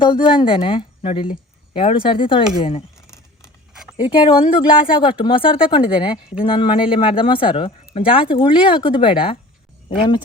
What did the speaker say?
ತೊಳೆದು ಅಂದೇನೆ ನೋಡಿ, ಇಲ್ಲಿ 2 ಸರ್ತಿ ತೊಳೆದಿದ್ದೇನೆ. ಇದಕ್ಕೆ ಒಂದು ಗ್ಲಾಸ್ ಆಗುವಷ್ಟು ಮೊಸರು ತಗೊಂಡಿದ್ದೇನೆ. ಇದು ನನ್ನ ಮನೆಯಲ್ಲಿ ಮಾಡಿದ ಮೊಸರು. ಜಾಸ್ತಿ ಹುಳಿ ಹಾಕೋದು ಬೇಡ. ಇದನ್ನು.